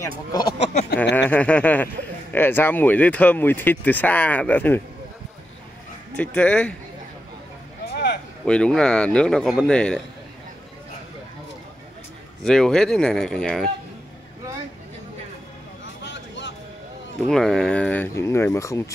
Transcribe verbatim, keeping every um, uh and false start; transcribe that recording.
À, sao mùi thấy thơm mùi thịt từ xa đã. Thích thế. Ui, đúng là nước nó có vấn đề đấy. Rêu hết thế này này cả nhà ơi. Đúng là những người mà không.